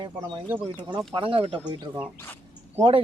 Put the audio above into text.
இப்போ நம்ம எங்கே போயிட்டுருக்கோம்னா பனங்காய் வெட்ட போயிட்டுருக்கோம். கோடை.